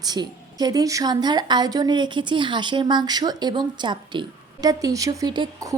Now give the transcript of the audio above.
সেদিন সন্ধ্যার আয়োজনে রেখেছি হাঁসের মাংস এবং চাপটি। এটা 300 ফিটে খুব।